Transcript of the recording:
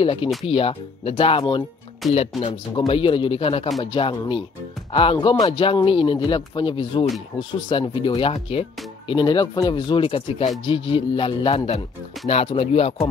Lakini pia na Diamond Platnumz. Ngoma hiyo inajulikana kama Jangni. Ngoma Jangni inaendelea kufanya vizuri, hususan video yake inaendelea kufanya vizuri katika jiji la London, na tunajua kwamba